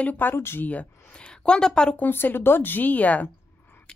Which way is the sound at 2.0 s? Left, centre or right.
Left.